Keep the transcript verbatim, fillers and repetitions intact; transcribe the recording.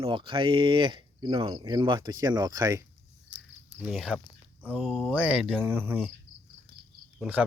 ออกไข่พี่น้องเห็นบ่ตะเคียนออกไข่ นี่ครับ โอ้ยเดืองอยู่นี่ คุณครับ